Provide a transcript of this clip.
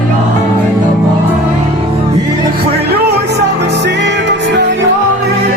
І не хвилюйся, ми всі тут знайомі.